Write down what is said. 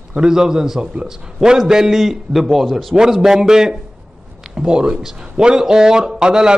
Reserves and surplus. What is Delhi? Deposits. What is Bombay? Borrowings. What is or other?